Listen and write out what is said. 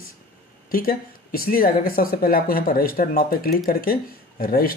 ठीक है। इसलिए जाकर के सबसे पहले आपको यहाँ पर रजिस्टर now पे क्लिक करके रजिस्टर।